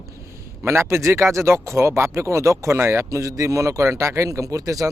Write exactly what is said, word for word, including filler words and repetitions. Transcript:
মানে আপনি যে কাজে দক্ষ বা আপনি কোনো দক্ষ নাই, আপনি যদি মনে করেন টাকা ইনকাম করতে চান।